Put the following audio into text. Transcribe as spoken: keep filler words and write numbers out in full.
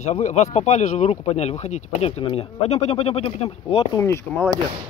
А вы, вас попали же, вы руку подняли. Выходите, пойдемте на меня. Пойдем, пойдем, пойдем, пойдем, пойдем. Вот умничка, молодец.